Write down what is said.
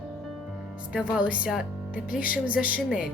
Здавалося, теплішим за шинель.